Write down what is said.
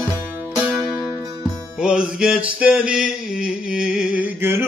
Vazgeç dedi gönül.